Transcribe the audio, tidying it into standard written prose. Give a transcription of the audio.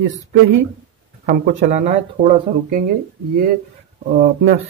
इस पे ही हमको चलाना है। थोड़ा सा रुकेंगे, ये अपना।